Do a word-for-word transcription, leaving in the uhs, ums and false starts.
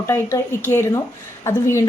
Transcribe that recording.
ഔട്ടായിട്ട് ഇരിക്കുകയായിരുന്നു. അത് വീണ്ടും.